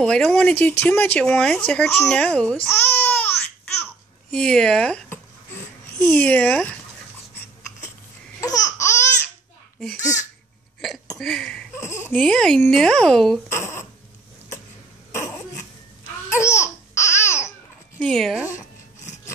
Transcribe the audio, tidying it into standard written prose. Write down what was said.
I don't want to do too much at once. It hurts your nose. Yeah. Yeah. Yeah, I know. Yeah.